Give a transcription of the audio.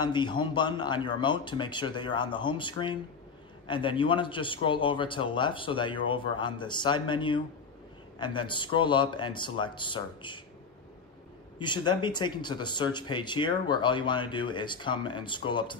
On the home button on your remote to make sure that you're on the home screen. And then you want to just scroll over to the left so that you're over on the side menu, and then scroll up and select search. You should then be taken to the search page here, where all you want to do is come and scroll up to